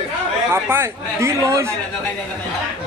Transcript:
Rapaz, de longe.